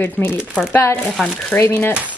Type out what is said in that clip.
Food for me to eat before bed if I'm craving it.